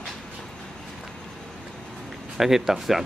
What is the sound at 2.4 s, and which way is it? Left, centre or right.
Speech, centre.